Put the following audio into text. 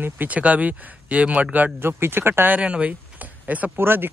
पीछे का भी ये मडगार्ड, जो पीछे का टायर है ना भाई, ऐसा पूरा।